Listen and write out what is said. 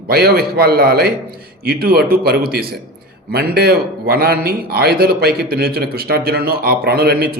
భయవిహ్వలాలై ఇటు అటు పరుగు తీశాయి. మండే వనాన్ని ఆయుధాలు పైకి నిలిచిన కృష్ణార్జునులను ఆ ప్రాణులన్నీ.